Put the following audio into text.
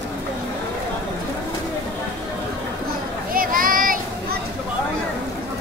এ ভাই।